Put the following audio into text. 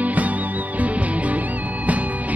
(no speech)